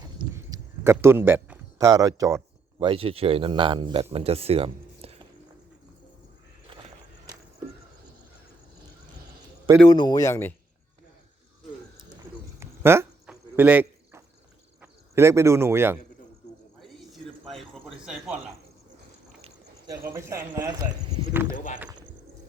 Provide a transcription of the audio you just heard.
กระตุ้นแบตถ้าเราจอดไว้เฉยๆนานๆ แบตมันจะเสื่อม ไปดูหนูยังนี่ ฮะ พี่เล็ก พี่เล็กไปดูหนูยัง ไปสิไปคนบริใส่พ่อนล่ะ แต่เขาไปสร้างงานใส่ไปดูเดี๋ยวบัตร